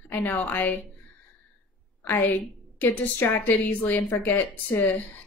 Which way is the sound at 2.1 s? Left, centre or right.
Left.